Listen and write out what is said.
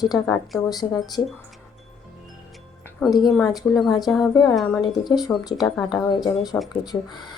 কাটতে বসে গেছি। ওদিকে মাছগুলো ভাজা হবে আর আমার এদিকে সবজিটা কাটা হয়ে যাবে সব কিছু।